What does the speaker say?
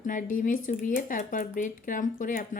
আপনার ডিমে চুবিয়ে তারপর ব্রেড ক্রাম করে আপনার।